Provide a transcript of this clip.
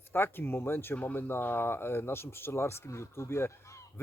W takim momencie mamy na naszym pszczelarskim YouTubie.